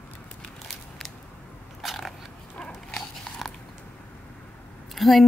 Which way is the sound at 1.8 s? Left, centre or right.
Centre.